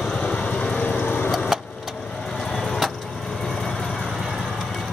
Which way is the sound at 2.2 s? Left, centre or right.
Centre.